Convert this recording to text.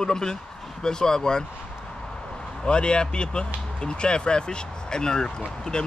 Dumpling, depends what I go on. What they are people, him try fry fish and no work out. To them.